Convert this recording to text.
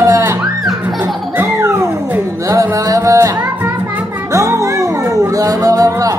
No. No.